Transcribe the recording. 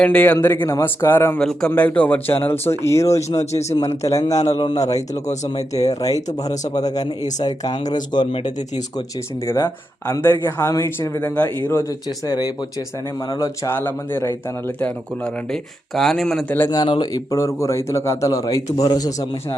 అండి, అందరికీ నమస్కారం. Welcome back to our channel. So ఈ రోజున వచ్చేసి మన తెలంగాణలో ఉన్న రైతుల కోసం అయితే రైతు భరోసా పథకాన్ని ఈసారి కాంగ్రెస్ గవర్నమెంట్ అయితే తీసుకొచ్చేసింది కదా. అందరికీ హామీ ఇచ్చిన విధంగా ఈ రోజు వచ్చేస్తే రేపు వచ్చేస్తే మనలో చాలామంది రైతన్నలు అయితే అనుకున్నారండి. కానీ మన తెలంగాణలో ఇప్పటివరకు రైతుల ఖాతాలో రైతు భరోసా సంబంధించిన